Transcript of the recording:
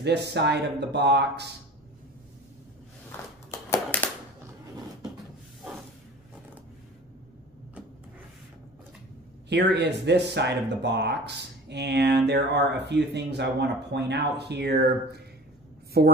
This side of the box. Here is this side of the box, and there are a few things I want to point out here. 4